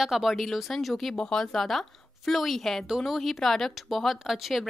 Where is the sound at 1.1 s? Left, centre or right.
Centre.